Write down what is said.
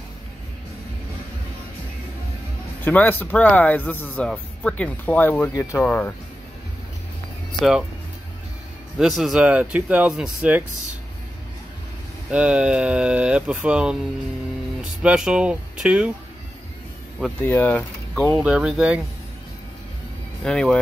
To my surprise, this is a freaking plywood guitar. So, this is a 2006 Epiphone Special 2 with the gold everything. Anyway.